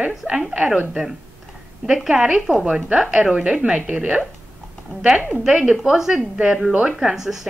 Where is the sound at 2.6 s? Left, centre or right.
Right.